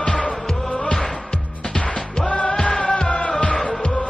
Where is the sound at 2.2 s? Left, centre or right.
Left.